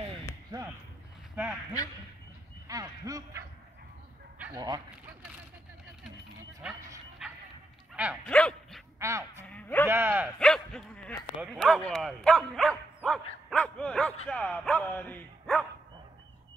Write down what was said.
Jump. Back hoop. Out hoop. Walk. Easy touch. Out. Out. Yes. Good boy. Good job, buddy.